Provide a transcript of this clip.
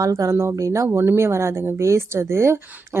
கறந்தோம் அப்படின்னா ஒன்றுமே வராதுங்க, வேஸ்ட் அது.